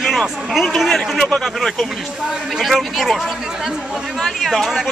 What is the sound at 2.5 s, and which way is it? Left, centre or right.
Speech, centre.